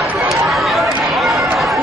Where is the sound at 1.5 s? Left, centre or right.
Centre.